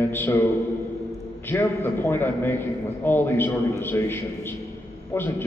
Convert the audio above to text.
And so, Jim, the point I'm making with all these organizations wasn't